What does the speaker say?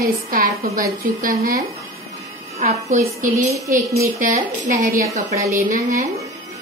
Scarf बन चुका है। आपको इसके लिए 1 मीटर लहरिया कपड़ा लेना है।